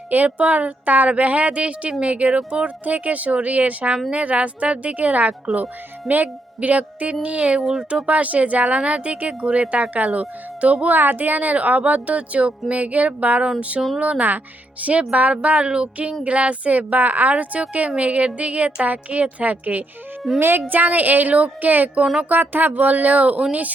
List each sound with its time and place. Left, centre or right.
0.3 s speech: right
10.9 s speech: right
20.4 s a woman's voice: right